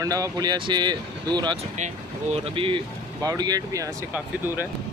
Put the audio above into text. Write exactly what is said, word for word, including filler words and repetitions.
मंडावा पुलिया से दूर आ चुके हैं और अभी बावड़ी गेट भी यहाँ से काफ़ी दूर है।